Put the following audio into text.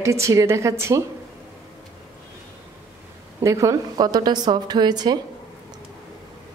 একটি ছিঁড়ে দেখাচ্ছি, দেখুন কতটা সফট হয়েছে।